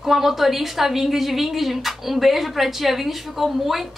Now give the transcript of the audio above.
Com a motorista Vingrid. Vingrid, um beijo pra tia. Vingrid ficou muito